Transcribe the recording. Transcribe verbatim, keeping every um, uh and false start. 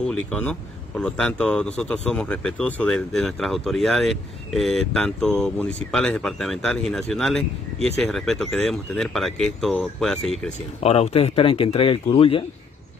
Público, ¿no? Por lo tanto, nosotros somos respetuosos de, de nuestras autoridades, eh, tanto municipales, departamentales y nacionales, y ese es el respeto que debemos tener para que esto pueda seguir creciendo. Ahora, ¿ustedes esperan que entregue el curul ya?